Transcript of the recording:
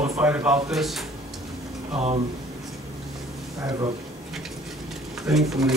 Notified about this. I have a thing from the